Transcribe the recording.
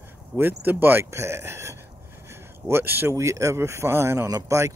With the bike path. What shall we ever find on a bike